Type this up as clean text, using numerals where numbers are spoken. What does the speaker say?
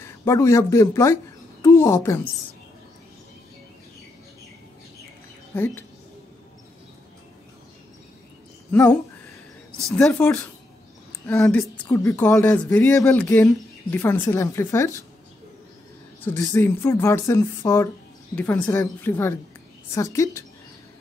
But we have to employ two op-amps, right? Now, therefore, this could be called as variable gain differential amplifier. So this is the improved version for differential amplifier circuit.